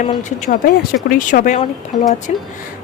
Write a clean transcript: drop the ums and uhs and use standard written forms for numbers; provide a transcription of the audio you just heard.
কেমন আছেন সবাই? আশা করি সবাই অনেক ভালো আছেন।